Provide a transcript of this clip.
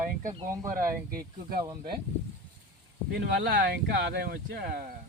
ఇంకా గోంగూర ఇంకా ఎక్కువగా ఉంది. దీనివల్ల ఇంకా ఆదాయం వచ్చే.